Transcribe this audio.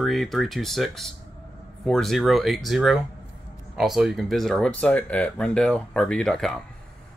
326-4080. Also, you can visit our website at rundellrv.com.